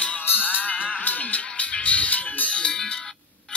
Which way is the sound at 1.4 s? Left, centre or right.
Left.